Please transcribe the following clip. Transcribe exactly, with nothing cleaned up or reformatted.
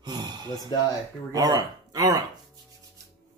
Let's die. Here we go. All right. All right.